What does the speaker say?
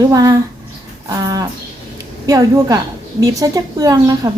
รือว่า เปรี้ยวอยู่กะบีบใส่จักเปลืองนะคะ